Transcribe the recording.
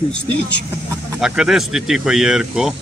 Stići. A kade su ti Tiho i Jerko?